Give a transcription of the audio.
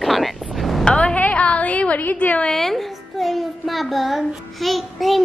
Comments. Oh, hey Ollie, what are you doing? Just playing with my bugs. Hey,